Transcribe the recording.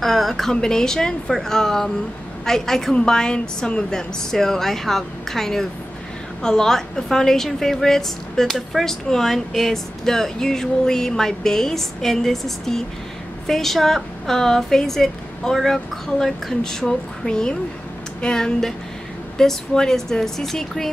A combination for I combined some of them, so I have kind of a lot of foundation favorites. But the first one is the usually my base, and this is the Face Shop Face It Aura Color Control Cream, and this one is the CC cream.